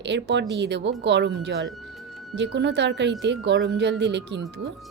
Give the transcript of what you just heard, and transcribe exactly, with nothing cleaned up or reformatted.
এরপর দিয়ে দেবো গরম জল। যে কোনো তরকারিতে গরম জল দিলে কিন্তু